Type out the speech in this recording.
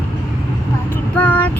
Party.